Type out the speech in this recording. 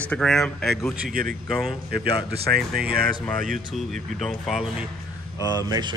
Instagram @guccigetitgone. If y'all the same thing as my YouTube, if you don't follow me, make sure